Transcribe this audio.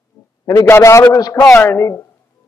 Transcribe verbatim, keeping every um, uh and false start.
And he got out of his car and he